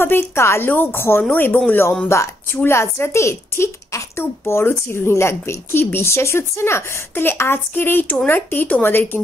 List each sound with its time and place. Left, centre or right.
0.0 s a woman's voice: left
1.3 s a woman's voice: left